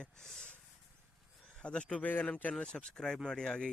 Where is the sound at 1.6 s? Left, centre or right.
Left.